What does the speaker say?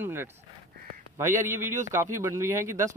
Minutes. भाई यार ये वीडियोस काफ़ी बन रही हैं कि 10।